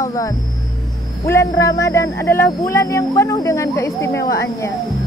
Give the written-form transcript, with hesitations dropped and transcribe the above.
Bulan Ramadan adalah bulan yang penuh dengan keistimewaannya.